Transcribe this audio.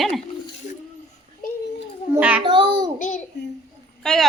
ને? મોટો. કયું?